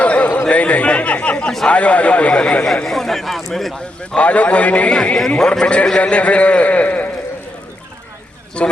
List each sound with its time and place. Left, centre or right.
0.0 s chatter: left
1.6 s a man's voice: left
2.8 s speech: centre
4.1 s a man's voice: left
4.9 s a man's voice: centre
8.6 s speech: centre